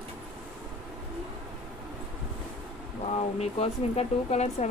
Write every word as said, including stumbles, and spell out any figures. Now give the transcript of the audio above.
Wow, మీకోసం ఇంకా two colours.